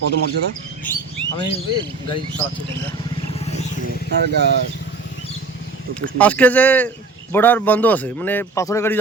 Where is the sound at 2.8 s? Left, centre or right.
Centre.